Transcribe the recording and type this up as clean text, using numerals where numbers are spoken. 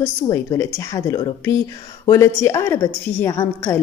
والسويد والاتحاد الأوروبي، والتي أعربت فيه عن.